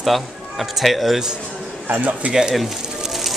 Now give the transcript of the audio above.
And potatoes, and not forgetting.